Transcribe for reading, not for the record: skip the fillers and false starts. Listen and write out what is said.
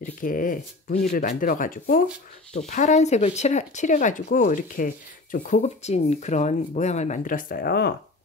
이렇게 무늬를 만들어 가지고 또 파란색을 칠해 가지고 이렇게 좀 고급진 그런 모양을 만들었어요.